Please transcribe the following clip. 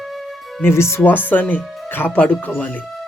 నీ విశ్వాసాన్ని కాపాడుకోవాలి.